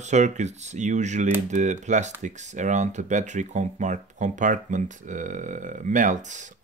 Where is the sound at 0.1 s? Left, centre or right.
Right.